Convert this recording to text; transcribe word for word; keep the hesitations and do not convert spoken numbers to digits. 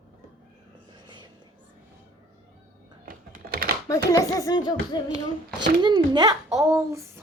Makine sesini çok seviyorum. Şimdi ne alsam?